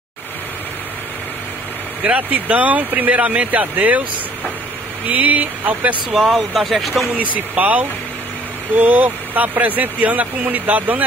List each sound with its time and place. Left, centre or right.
2.0 s speech: right
5.0 s speech: right
6.5 s speech: centre
7.3 s speech: right